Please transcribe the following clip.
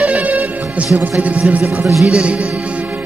خاطر الشباب قايدر بزاف بزاف، خاطر جيلالي.